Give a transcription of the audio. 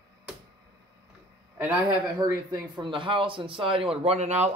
And I haven't heard anything from the house inside, anyone running out.